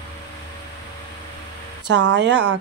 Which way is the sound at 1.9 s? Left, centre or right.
Right.